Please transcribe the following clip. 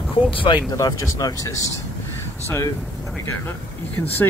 Quartz vein that I've just noticed. So there we go, look, you can see.